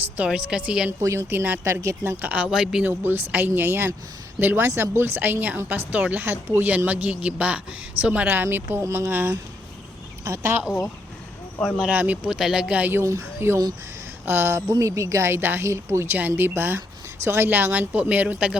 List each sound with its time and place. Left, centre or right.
0.3 s speech: centre
0.9 s speech: right
1.3 s speech: right
1.6 s speech: right
2.5 s speech: centre
2.8 s speech: right
8.3 s speech: right
10.2 s speech: right
11.8 s speech: right
12.4 s speech: centre
12.9 s speech: right
14.7 s speech: right; by 18.5 s centre